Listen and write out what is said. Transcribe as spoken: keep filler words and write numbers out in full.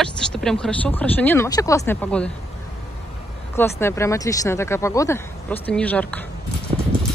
Кажется, что прям хорошо, хорошо. Не, ну вообще классная погода. Классная, прям отличная такая погода. Просто не жарко.